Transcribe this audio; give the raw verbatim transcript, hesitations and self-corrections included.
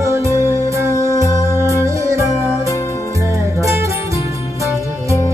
연인을 내 갈 길을.